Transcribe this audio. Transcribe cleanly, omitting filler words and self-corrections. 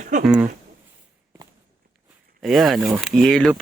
Ayan, oh. Yellow.